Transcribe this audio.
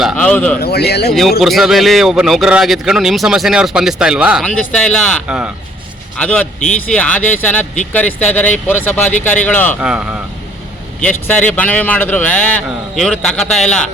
ಹೌದು. ನೀವು ಪುರಸಭೆಯಲ್ಲಿ ಒಬ್ಬ ನೌಕರರಾಗಿದ್ಕೊಂಡು ನಿಮ್ಮ ಸಮಸ್ಯೆನೇ ಅವ್ರು ಸ್ಪಂದಿಸ್ತಾ ಇಲ್ವಾ? ಸ್ಪಂದಿಸ್ತಾ ಇಲ್ಲ. ಅದು DC ಆದೇಶನ ಧಿಕ್ಕರಿಸ್ತಾ ಇದ್ದಾರೆ ಈ ಪುರಸಭಾ ಅಧಿಕಾರಿಗಳು. ಎಷ್ಟು ಸಾರಿ ಮನವಿ ಮಾಡಿದ್ರು ಇವರು ತಕತಾ ಇಲ್ಲ.